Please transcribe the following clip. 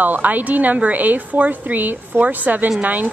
ID number A434793.